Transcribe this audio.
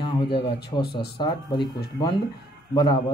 यहाँ हो जाएगा 660 बड़ी कोष्ठ बंद बराबर।